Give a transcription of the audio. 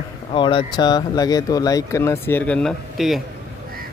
और अच्छा लगे तो लाइक करना, शेयर करना, ठीक है।